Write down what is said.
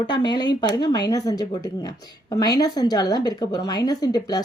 போட்டால் மேலேயும் பாருங்கள், மைனஸ் 5 போட்டுக்குங்க. இப்போ மைனஸ் 5ஆல் தான் பெருக்க போகிறோம். Minus into plus.